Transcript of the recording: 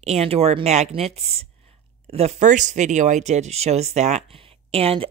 and or magnets. The first video I did shows that. And